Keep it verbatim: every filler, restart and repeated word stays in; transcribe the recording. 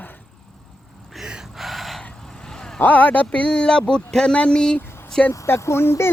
ఆడపిల్ల బుట్టనని చెంతకుండి.